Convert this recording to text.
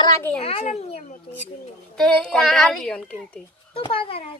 আগে আনছি। তো আর বিয়ন কিনতে। তো বাজার।